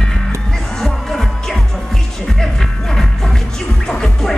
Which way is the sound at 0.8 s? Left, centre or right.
Centre.